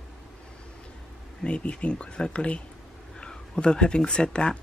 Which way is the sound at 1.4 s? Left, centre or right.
Left.